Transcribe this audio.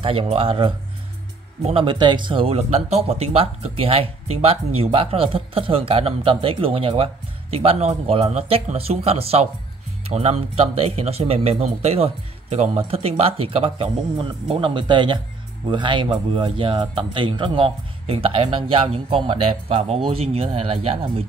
Cả dòng loa AR. 450T sở hữu lực đánh tốt và tiếng bass cực kỳ hay. Tiếng bass nhiều bác rất là thích, thích hơn cả 500TX luôn nha các bác. Tiếng bass nó gọi là nó chắc, nó xuống khá là sâu. Còn 500TX thì nó sẽ mềm mềm hơn một tí thôi. Chứ còn mà thích tiếng bass thì các bác chọn 450T nha. Vừa hay mà vừa tầm tiền rất ngon. Hiện tại em đang giao những con mà đẹp và vỏ gỗ zin như thế này là giá là